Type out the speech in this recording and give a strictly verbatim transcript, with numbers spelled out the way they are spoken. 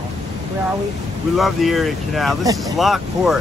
Where are we? We love the Erie Canal. This is Lockport.